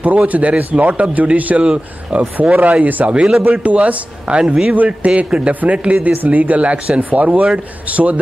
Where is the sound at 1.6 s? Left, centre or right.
Centre.